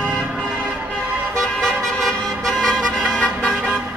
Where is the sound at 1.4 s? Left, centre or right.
Centre.